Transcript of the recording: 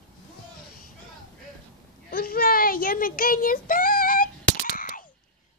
Ура! Я наконец-то!